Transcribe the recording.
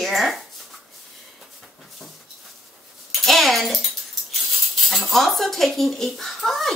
Here. And I'm also taking a pie.